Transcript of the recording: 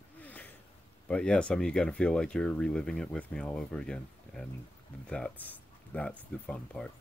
But yeah, some of you gonna feel like you're reliving it with me all over again, and that's the fun part.